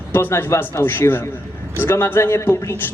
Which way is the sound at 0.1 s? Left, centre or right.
Left.